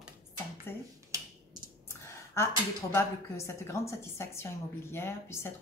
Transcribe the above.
Santé. Ah, il est probable que cette grande satisfaction immobilière puisse être